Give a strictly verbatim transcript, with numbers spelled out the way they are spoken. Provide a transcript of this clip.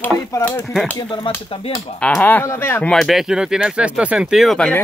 Por ahí para ver si le entiendo al mate también, va. Ajá. Como hay veces que uno tiene el sexto sentido también.